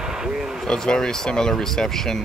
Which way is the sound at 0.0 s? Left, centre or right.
Centre.